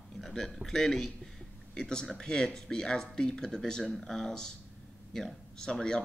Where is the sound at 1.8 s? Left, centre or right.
Centre.